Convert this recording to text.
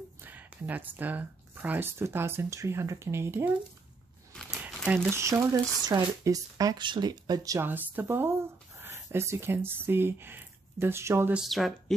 And that's the price, 2,300 Canadian. And the shoulder strap is actually adjustable. As you can see, the shoulder strap